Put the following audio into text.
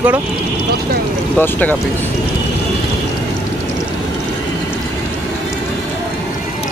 করো 10 টাকা পিস।